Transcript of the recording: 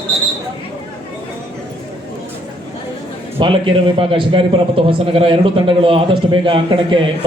ಬಾಲಕಿಯರ ವಿಭಾಗ ಶಿಕಾರಿಪುರ ಮತ್ತು ಹೊಸನಗರ ಎರಡು ತಂಡಗಳು ಆದಷ್ಟು ಬೇಗ ಅಂಕಣಕ್ಕೆ.